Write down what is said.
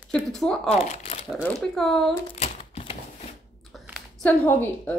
Köpte två av Tropical. Sen har vi